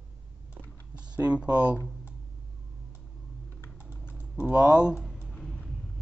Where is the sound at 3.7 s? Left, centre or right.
Centre.